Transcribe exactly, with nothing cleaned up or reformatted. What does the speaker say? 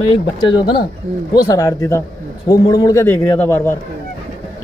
एक बच्चा जो था ना वो शरारती था, वो मुड़ मुड़ के देख रहा था बार बार।